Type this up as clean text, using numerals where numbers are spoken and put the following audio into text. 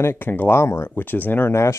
Conglomerate, which is international.